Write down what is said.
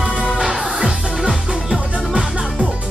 (no speech)